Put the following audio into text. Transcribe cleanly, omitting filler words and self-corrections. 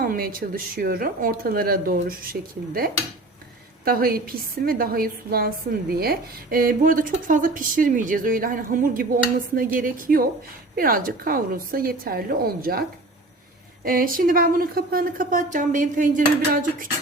Almaya çalışıyorum. Ortalara doğru şu şekilde. Daha iyi pişsin ve daha iyi sulansın diye. Bu arada çok fazla pişirmeyeceğiz. Öyle hani hamur gibi olmasına gerek yok. Birazcık kavrulsa yeterli olacak. Şimdi ben bunun kapağını kapatacağım. Benim tencerem birazcık küçük.